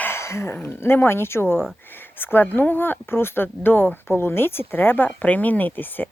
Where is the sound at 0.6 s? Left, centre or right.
Left.